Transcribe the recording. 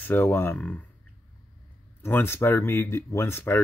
So, one Spider